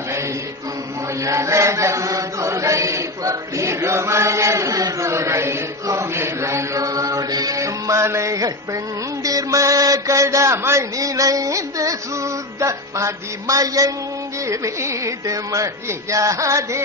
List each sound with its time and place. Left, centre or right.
1.2 s chant: right
7.2 s music: right
9.2 s mantra: right
14.4 s music: right